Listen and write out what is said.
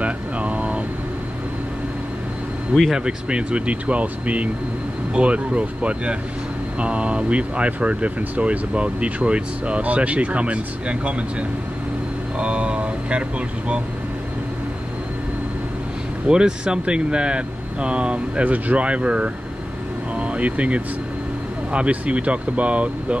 That we have experience with D12s being bulletproof, but yeah. I've heard different stories about Detroit's, especially Cummins. Yeah, and Cummins, yeah. Caterpillars as well. What is something that, as a driver, you think it's, obviously we talked about the